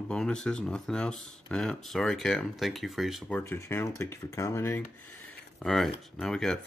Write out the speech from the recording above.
Bonuses, nothing else. Yeah, sorry, Captain. Thank you for your support to the channel. Thank you for commenting. All right, now we got